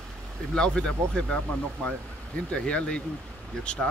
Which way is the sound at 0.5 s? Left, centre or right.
Centre.